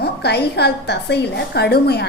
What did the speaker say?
கைகால் தசையில் கடுமையான